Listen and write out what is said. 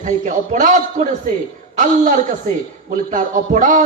থেকে অপরাধ করেছে আল্লাহর কাছে, বলে তার অপরাধ।